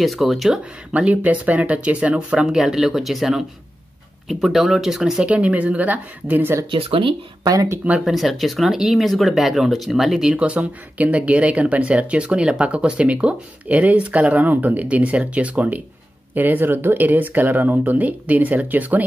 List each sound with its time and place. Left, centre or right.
0.0 s speech: centre
0.9 s speech: centre
5.3 s speech: centre
7.4 s speech: right
8.0 s speech: centre; by 19.0 s right